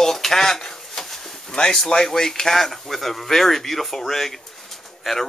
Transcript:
Old cat, nice lightweight cat with a very beautiful rig at a